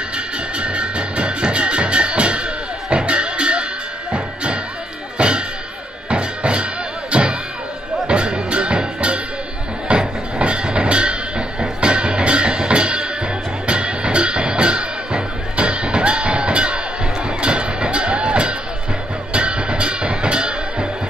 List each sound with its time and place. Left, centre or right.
0.6 s music: right